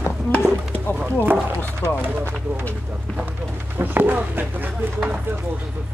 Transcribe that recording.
Автограф поставив. Командир БМП должен.